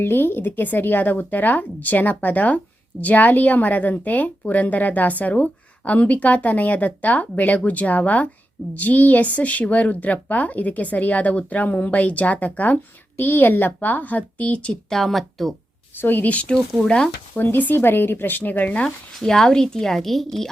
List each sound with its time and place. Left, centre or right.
0.0 s a woman's voice: left
14.7 s speech: centre
16.0 s a woman's voice: left
16.3 s speech: left
17.3 s speech: left
19.2 s speech: centre